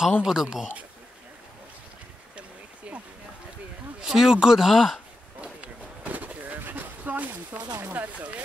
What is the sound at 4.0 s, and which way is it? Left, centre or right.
Speech, centre.